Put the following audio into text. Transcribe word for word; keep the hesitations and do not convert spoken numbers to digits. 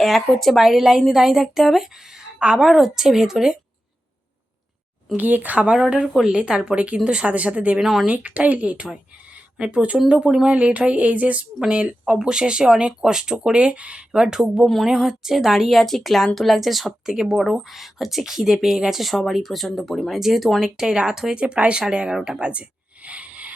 এক হচ্ছে বাইরে লাইন দিয়ে দাঁড়িয়ে থাকতে হবে, আবার হচ্ছে ভেতরে গিয়ে খাবার অর্ডার করলে তারপরে কিন্তু সাথে সাথে দেবে না, অনেকটাই লেট হয়, মানে প্রচণ্ড পরিমাণে লেট হয়। এই যে মানে অবশেষে অনেক কষ্ট করে এবার ঢুকবো মনে হচ্ছে, দাঁড়িয়ে আছি, ক্লান্ত লাগছে, সবথেকে বড় হচ্ছে খিদে পেয়ে গেছে সবারই প্রচণ্ড পরিমাণে, যেহেতু অনেকটাই রাত হয়েছে, প্রায় সাড়ে এগারোটা বাজে।